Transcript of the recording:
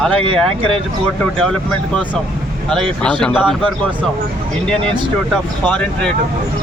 అలాగే anchorage port development కోసం, అలాగే ఫిషింగ్ హార్బర్ కోసం, Indian Institute of Foreign Trade.